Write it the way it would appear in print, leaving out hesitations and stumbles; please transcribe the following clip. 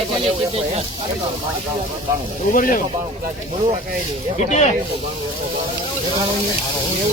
91, 92.